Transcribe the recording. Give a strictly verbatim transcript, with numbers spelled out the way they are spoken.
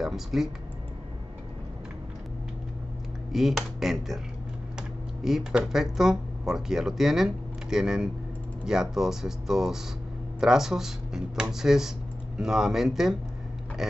Damos clic y enter. Y perfecto, por aquí ya lo tienen. Tienen ya todos estos trazos. Entonces, nuevamente,